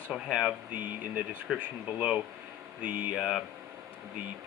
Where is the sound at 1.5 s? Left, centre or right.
Centre.